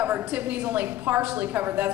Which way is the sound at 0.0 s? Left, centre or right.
Right.